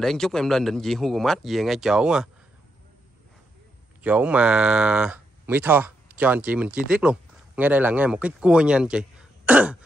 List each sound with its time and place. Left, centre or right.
0.0 s speech: centre
4.0 s speech: centre